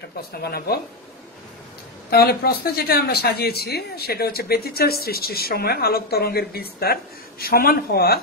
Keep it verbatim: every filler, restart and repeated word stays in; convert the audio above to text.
প্রশ্ন বানাবো। তাহলে প্রশ্ন যেটা আমরা সাজিয়েছি সেটা হচ্ছে ব্যতিচার সৃষ্টির সময় আলোক তরঙ্গের বিস্তার সমান হওয়া।